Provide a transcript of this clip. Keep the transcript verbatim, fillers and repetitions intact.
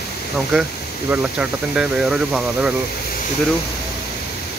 നമുക്ക് ഈ വെള്ളച്ചാട്ടത്തിന്റെ വേറൊരു ഭാഗം, അത് വെള്ള ഇതൊരു.